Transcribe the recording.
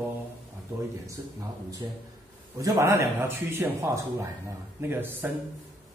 啊，多一点是拿5000，我就把那两条曲线画出来嘛，那个深。